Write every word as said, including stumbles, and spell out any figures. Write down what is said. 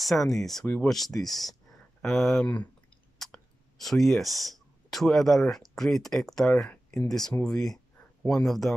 Sunnies, we watched this. Um, so yes, two other great actor in this movie. One of them.